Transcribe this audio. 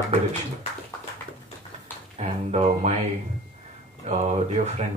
Direction. And my dear friend.